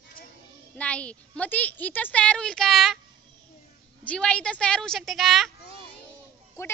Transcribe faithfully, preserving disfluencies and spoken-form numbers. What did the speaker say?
नाही. मग ती इथंच तयार होईल का? जीवा इथंच तयार होऊ शकते का? कुठे?